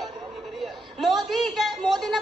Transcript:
मोदी ने।